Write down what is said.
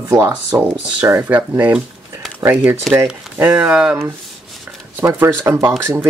Lost Souls. Sorry, I forgot the name right here today. And it's my first unboxing video.